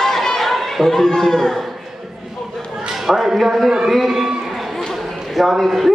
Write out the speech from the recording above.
Thank you too. All right, you guys need a beat? Y'all need.